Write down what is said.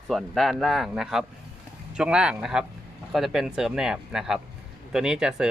ส่วนด้านล่างนะครับ ช่วงล่างนะครับ ก็จะเป็นเสริมแหนบนะครับ ตัวนี้จะเสริม